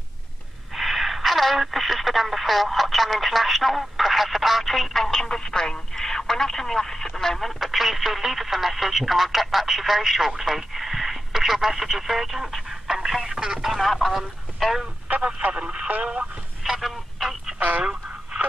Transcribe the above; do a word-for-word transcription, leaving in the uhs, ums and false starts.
Hello, this is the number for Hot Jam International, Professor Party and Kimber Spring. We're not in the office at the moment, but please do leave us a message and we'll get back to you very shortly. If your message is urgent, then please call Emma on oh seven seven four seven eight oh.